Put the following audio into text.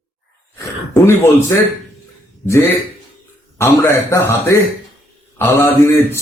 উনি বলছেন যে আমরা একটা হাতে আলাদিনের।